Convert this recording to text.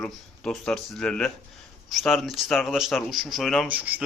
Dostlar sizlerle. Kuşların ikisi arkadaşlar uçmuş oynamış kuştu.